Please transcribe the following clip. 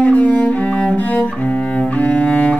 (no speech)